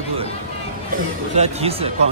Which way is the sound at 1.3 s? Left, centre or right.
Centre.